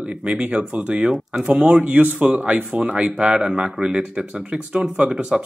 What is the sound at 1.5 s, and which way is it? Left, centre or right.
Speech, right.